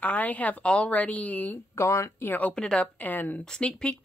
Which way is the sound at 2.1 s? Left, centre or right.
Left.